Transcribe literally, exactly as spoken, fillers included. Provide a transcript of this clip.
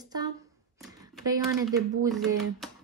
Creioane de buze.